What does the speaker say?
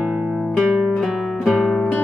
(no speech)